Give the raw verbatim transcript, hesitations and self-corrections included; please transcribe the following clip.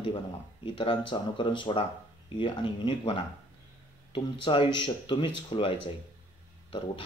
बनवा. इतरांचं अनुकरण सोडा आणि युनिक बना. तुमचं आयुष्य तुम्हीच खुलवायचं आहे, तर उठा.